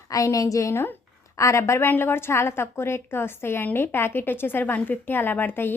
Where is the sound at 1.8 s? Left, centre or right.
Left.